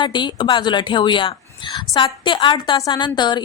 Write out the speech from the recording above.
बाजूला ठेवूया. 7 ते 8 तासानंतर.